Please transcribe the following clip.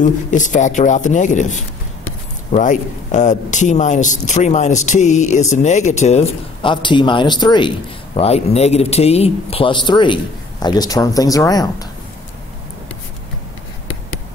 Is factor out the negative, right? T minus 3 minus t is the negative of t minus 3, right? Negative t plus 3. I just turn things around.